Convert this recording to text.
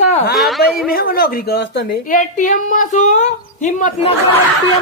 હા ભાઈ, મેં હેમાં નોકરી કરો છો તમે? ATM માં છું, હિંમતનગર ATM.